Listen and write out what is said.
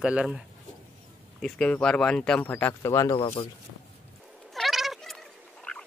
Colour में। इसके भी पार बांधते हम फटाक से। बांधो बाबा भी।